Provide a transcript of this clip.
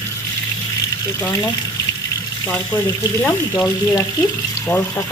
সেই কারণে বার করে রেখে দিলাম, জল দিয়ে রাখি, বরফটা।